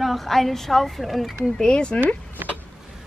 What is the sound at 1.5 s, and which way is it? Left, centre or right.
Speech, centre.